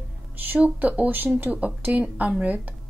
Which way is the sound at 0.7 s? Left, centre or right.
Right.